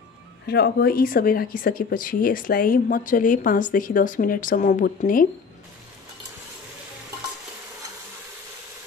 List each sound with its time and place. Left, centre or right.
0.5 s speech: left